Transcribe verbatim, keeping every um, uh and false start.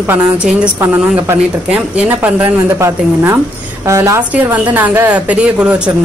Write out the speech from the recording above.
பண்ணணும், சேஞ்சஸ் பண்ணணும் இங்கே பண்ணிட்டு இருக்கேன். என்ன பண்ணுறேன்னு வந்து பார்த்தீங்கன்னா, லாஸ்ட் இயர் வந்து நாங்கள் பெரிய குழு வச்சிருந்தோம்.